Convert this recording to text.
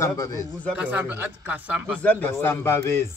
Kasamba. Kasamba. Kasambabezi.